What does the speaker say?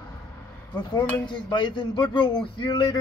Performances by Ethan Woodrow. We'll see you later.